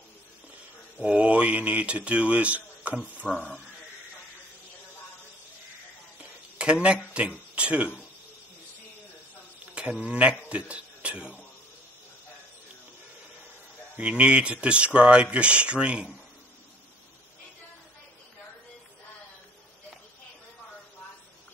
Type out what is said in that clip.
All you need to do is confirm. Connecting to. Connected to. You need to describe your stream.